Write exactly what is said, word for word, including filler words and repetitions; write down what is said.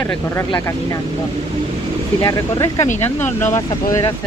Recorrerla caminando. Si la recorres caminando no vas a poder hacer.